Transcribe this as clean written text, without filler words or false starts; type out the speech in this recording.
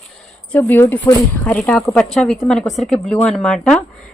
So beautiful అరిటాకు పచ్చ with మనకు వచ్చరికి బ్లూ అనమాట.